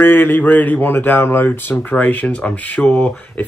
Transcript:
Really, really want to download some creations. I'm sure if